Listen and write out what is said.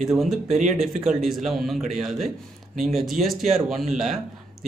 இது வந்து பெரிய டிஃபிகல்ட்டிஸ்லாம் ஒன்றும் கிடையாது. நீங்கள் GSTR 1ல்.